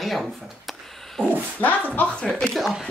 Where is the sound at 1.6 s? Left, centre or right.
Left.